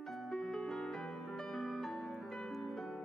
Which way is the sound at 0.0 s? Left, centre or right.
Centre.